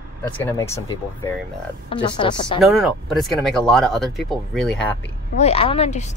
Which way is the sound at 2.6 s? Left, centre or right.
Centre.